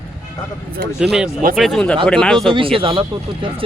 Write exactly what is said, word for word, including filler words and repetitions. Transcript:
तुम्ही मोकळेच होऊन जा, थोडे माणसं तो जो विषय झाला तो तो चर्चा.